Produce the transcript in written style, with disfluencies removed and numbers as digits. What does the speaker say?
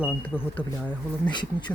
Виготовляє. Головне, щоб нічого.